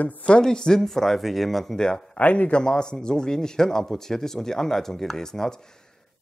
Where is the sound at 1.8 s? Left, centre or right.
Centre.